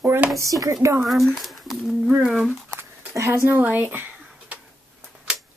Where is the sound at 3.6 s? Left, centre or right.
Right.